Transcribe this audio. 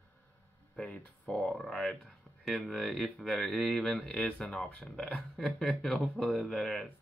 Paid for, right? If there even is an option there. Hopefully there is.